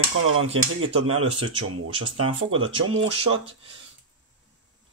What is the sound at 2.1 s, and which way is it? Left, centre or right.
Speech, right.